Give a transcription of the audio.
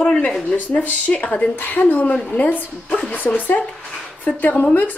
المعدنوس نفس الشيء غادي نطحنهم البنات بوحديتهم ساك في الترموميكس.